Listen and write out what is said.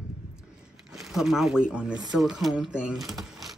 Put my weight on this silicone thing.